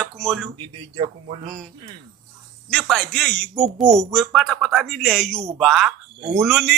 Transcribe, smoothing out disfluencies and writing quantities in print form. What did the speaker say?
Kúmólú. Dédé jẹ́ Kúmólú. Nípa ìdí èyí, gbogbo òwe pátápátá nílẹ̀ Yorùbá òun ló ní.